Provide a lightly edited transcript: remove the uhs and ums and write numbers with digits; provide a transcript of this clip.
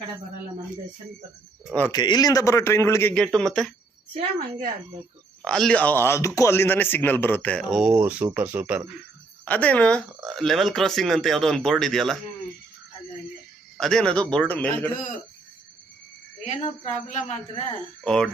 ಕಡೆ ಬರಲ್ಲ, ನಮ್ಮ ದೇಶಕ್ಕೆ ಬರಲ್ಲ. ಓಕೆ, ಇಲ್ಲಿಂದ ಬರೋ ಟ್ರೈನ್ಗಳಿಗೆ ಗೇಟು ಮತ್ತೆ? ಸೇಮ್ ಹಂಗೆ ಆಗ್ಬೇಕು. ಅಲ್ಲಿ ಅದಕ್ಕೂ ಅಲ್ಲಿಂದಾನೇ ಸಿಗ್ನಲ್ ಬರುತ್ತೆ. ಓ, ಸೂಪರ್ ಸೂಪರ್. ಅದೇನು ಲೆವೆಲ್ ಕ್ರಾಸಿಂಗ್ ಅಂತ ಯಾವುದೋ ಒಂದು ಬೋರ್ಡ್ ಇದೆಯಲ್ಲ? ಅದೇ ಹಂಗೆ. ಅದೇನದು ಬೋರ್ಡ್ ಮೇಲ್ಗಡೆ? ಅದು ಏನೋ ಪ್ರಾಬ್ಲಮ್ ಆದ್ರೆ. ಓ.